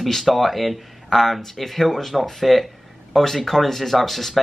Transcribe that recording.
Be starting, and if Hilton's not fit, obviously Collins is out suspended.